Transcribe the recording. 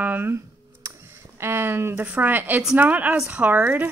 And the front, it's not as hard.